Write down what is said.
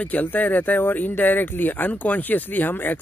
चलता ही रहता है और इनडायरेक्टली अनकॉन्शियसली हम।